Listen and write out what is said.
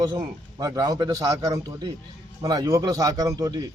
కోసం మన గ్రామ పెద్ద సహకారంతో, మన యువకుల సహకారంతో.